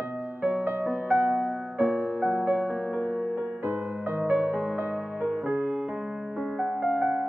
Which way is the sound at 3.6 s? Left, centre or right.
Right.